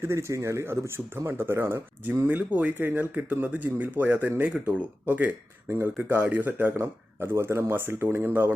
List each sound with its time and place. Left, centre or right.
0.0 s speech: right
5.6 s speech: right
6.7 s speech: right